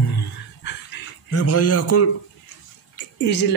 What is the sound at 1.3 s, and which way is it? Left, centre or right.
Speech, left.